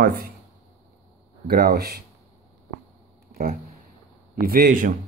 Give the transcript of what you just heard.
Graus, tá? E vejam,